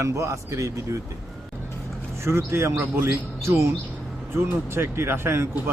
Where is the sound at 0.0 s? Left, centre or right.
Right.